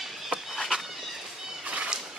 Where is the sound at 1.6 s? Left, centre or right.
Right.